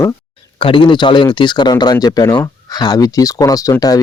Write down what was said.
కడిగింది చాలు ఇంక తీసుకురండ్రా అని చెప్పాను. అవి తీసుకొని వస్తుంటే అవి.